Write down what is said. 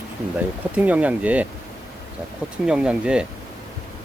싶습니다. 이 코팅 영양제, 자, 코팅 영양제.